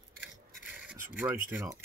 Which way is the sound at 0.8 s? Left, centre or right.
Centre.